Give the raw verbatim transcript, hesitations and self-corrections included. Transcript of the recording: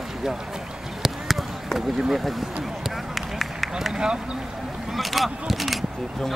Jak będziemy jechać.